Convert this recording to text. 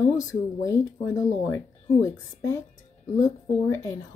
Those who wait for the Lord, who expect, look for, and